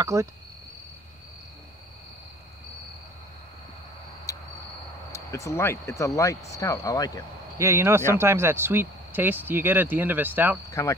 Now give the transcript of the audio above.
Chocolate. It's a light stout. I like it. Yeah, you know, sometimes that sweet taste you get at the end of a stout. Kind of like